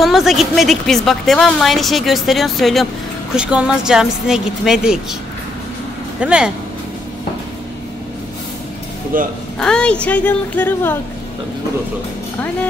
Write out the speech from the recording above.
Kuşkonmaz'a gitmedik biz. Bak devamlı aynı şeyi gösteriyorum, söylüyorum. Kuşkonmaz Camisi'ne gitmedik. Değil mi? Burada Ay çaydanlıklara bak. Biz burada oturalım. Aynen.